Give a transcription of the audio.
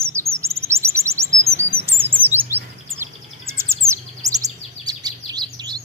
(no speech)